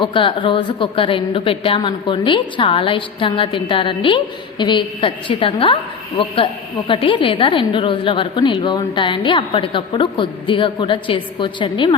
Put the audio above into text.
ఒక రోజుకొక 2 పెట్టామనుకోండి, చాలా ఇష్టంగా తింటారండి. ఇవి ఖచ్చితంగా 1 లేదా 2 రోజుల వరకు నిల్వ ఉంటాయండి. అప్పటికప్పుడు కొద్దిగా కూడా చేసుకోవచ్చండి.